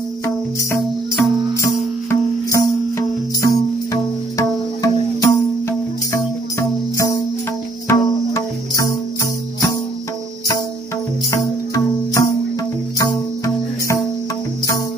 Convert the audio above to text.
(no speech)